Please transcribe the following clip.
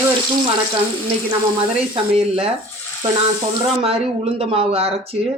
அனைவருக்கும் வணக்கம். இன்றைக்கி நம்ம மதுரை சமையலில் இப்போ நான் சொல்கிற மாதிரி உளுந்த மாவு அரைச்சி.